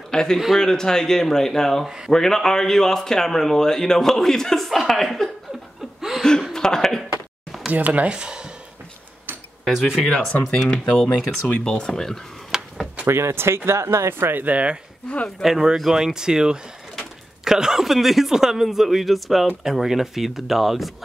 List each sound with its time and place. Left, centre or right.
0.1 s a man's voice: centre
1.9 s speech: centre
2.1 s speech: centre
5.9 s chuckle: centre
6.5 s cough: centre
7.7 s speech: right
9.7 s speech: centre
10.0 s speech: centre
12.5 s a sound: centre
13.0 s speech: right
14.3 s speech: right
15.4 s speech: centre